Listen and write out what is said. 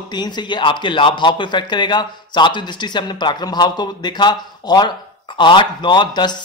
3 से ये आपके लाभ भाव को इफेक्ट करेगा। सातवीं दृष्टि से हमने पराक्रम भाव को देखा और 8, 9, 10